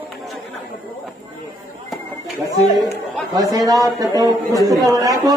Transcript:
Lasi, basira, tato, gusto ka man ako.